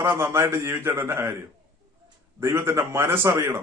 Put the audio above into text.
നന്നായിട്ട് ജീവിച്ചിട്ട് എന്നാ കാര്യം? ദൈവത്തിന്റെ മനസ്സറിയണം.